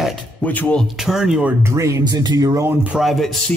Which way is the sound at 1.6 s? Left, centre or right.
Right.